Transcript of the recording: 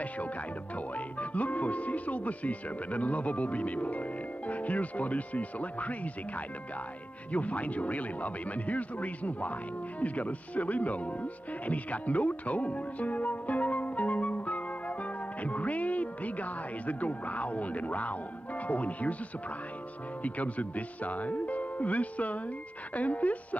Special kind of toy. Look for Cecil the Sea Serpent and lovable Beanie Boy. Here's funny Cecil, a crazy kind of guy. You'll find you really love him, and here's the reason why. He's got a silly nose, and he's got no toes. And great big eyes that go round and round. Oh, and here's a surprise. He comes in this size, this size, and this size.